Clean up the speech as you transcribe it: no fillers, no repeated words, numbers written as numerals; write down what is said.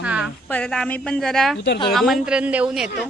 हा, परत आम्ही पण जरा आमंत्रण देऊन येतो.